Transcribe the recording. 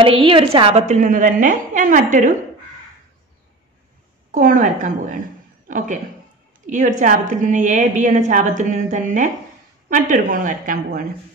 ഈ ഒരു ചാപത്തിൽ നിന്ന് തന്നെ ഞാൻ മറ്റൊരു കോൺ വരക്കാൻ പോവുകയാണ്. ഓക്കെ, ഈ ഒരു ചാപത്തിൽ നിന്ന് AB എന്ന ചാപത്തിൽ നിന്ന് തന്നെ മറ്റൊരു കോൺ വരക്കാൻ പോവുകയാണ്.